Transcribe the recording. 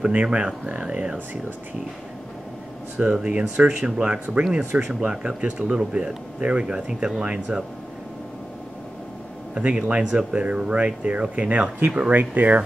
Open your mouth now. Yeah, let's see those teeth. So the insertion block, so bring the insertion block up just a little bit. There we go. I think that lines up. I think it lines up better right there. Okay, now keep it right there.